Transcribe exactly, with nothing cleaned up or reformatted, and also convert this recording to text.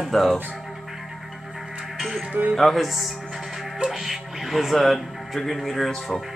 Though. Oh, his... His, uh, Dragoon meter is full.